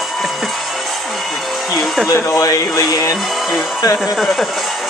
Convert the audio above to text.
He's a cute little alien.